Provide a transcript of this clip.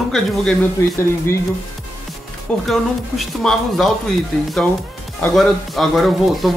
Nunca divulguei meu Twitter em vídeo, porque eu não costumava usar o Twitter. Então, agora eu tô